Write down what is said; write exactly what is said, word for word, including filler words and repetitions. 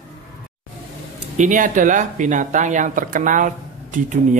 Ini adalah binatang yang terkenal di dunia.